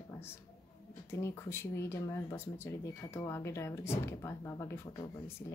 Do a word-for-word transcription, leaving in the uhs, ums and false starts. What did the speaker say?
पास। इतनी खुशी हुई जब मैं उस बस में चढ़ी, देखा तो आगे ड्राइवर की सीट के पास बाबा की फ़ोटो बड़ी सी।